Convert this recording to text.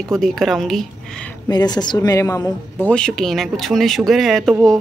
को देकर आऊँगी। मेरे ससुर, मेरे मामू बहुत शौकीन हैं, कुछ उन्हें शुगर है तो वो।